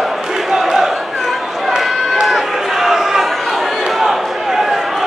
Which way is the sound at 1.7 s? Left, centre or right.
Centre.